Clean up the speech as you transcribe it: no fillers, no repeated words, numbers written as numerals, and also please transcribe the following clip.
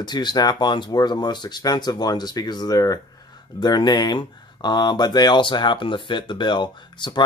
The two Snap-ons were the most expensive ones just because of their name, but they also happen to fit the bill.